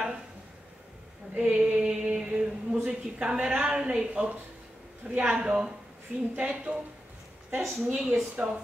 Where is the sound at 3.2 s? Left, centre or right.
Centre.